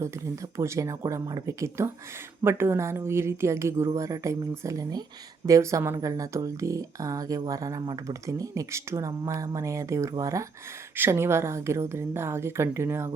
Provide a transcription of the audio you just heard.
ಇರೋದ್ರಿಂದ ಪೂಜೆನ ಕೂಡ ಮಾಡಬೇಕಿತ್ತು. ಬಟ್ ನಾನು ಈ ರೀತಿಯಾಗಿ ಗುರುವಾರ ಟೈಮಿಂಗ್ಸಲ್ಲೇ ದೇವ್ರ ಸಾಮಾನುಗಳನ್ನ ತೊಳೆದು ಹಾಗೆ ವಾರನ ಮಾಡಿಬಿಡ್ತೀನಿ. ನೆಕ್ಸ್ಟು ನಮ್ಮ ಮನೆಯ ದೇವ್ರ ವಾರ ಶನಿವಾರ ಆಗಿರೋದ್ರಿಂದ ಹಾಗೆ ಕಂಟಿನ್ಯೂ ಆಗುತ್ತೆ.